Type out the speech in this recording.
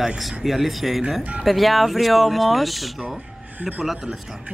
Εντάξει, η αλήθεια είναι. Παιδιά, αύριο όμως. Εδώ είναι πολλά τα λεφτά.